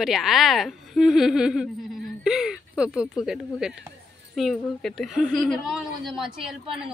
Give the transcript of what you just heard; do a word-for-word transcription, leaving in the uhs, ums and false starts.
போறியா? பூ பூ பூ கட்டு, பூ கட்டு, நீ பூ கட்டு. சீக்கிரமா வந்து கொஞ்சம் மச்சி ஹெல்ப் பண்ணுங்க.